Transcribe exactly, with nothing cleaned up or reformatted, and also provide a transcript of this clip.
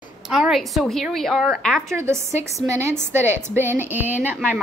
All right, so here we are after the six minutes that it's been in my